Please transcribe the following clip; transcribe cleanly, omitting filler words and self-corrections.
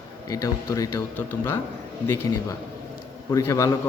এটা উত্তর, এটা উত্তর তোমরা দেখে নেবা। পরীক্ষা ভালো।